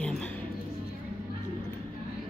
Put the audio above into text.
Him.